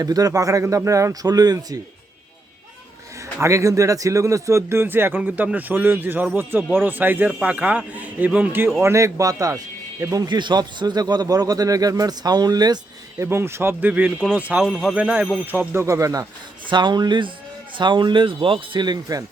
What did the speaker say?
ভিতরে পাখাটা কিন্তু আপনার এখন 16 ইঞ্চি, আগে কিন্তু এটা ছিল কিন্তু 14 ইঞ্চি, এখন কিন্তু আপনার 16 ইঞ্চি, সর্বোচ্চ বড় সাইজের পাখা এবং কি অনেক বাতাস এবং কি সবচেয়ে বড় কথা লেগে আপনার সাউন্ডলেস এবং শব্দবিহীন, কোনো সাউন্ড হবে না এবং শব্দ হবে না, soundless box ceiling fan.